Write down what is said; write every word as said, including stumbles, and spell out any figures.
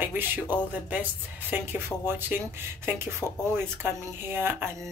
I wish you all the best. Thank you for watching. Thank you for always coming here and.